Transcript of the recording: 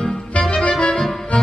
(no speech)